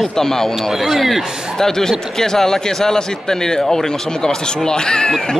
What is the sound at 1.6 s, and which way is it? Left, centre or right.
A man's voice, centre.